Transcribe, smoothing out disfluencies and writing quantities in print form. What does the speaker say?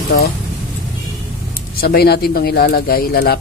Ito. Sabay natin itong ilalagay, lalapit.